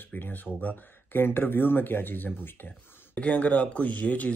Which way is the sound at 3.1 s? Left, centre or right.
Left.